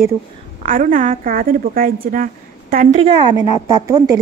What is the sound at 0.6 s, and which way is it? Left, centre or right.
A woman's voice, right.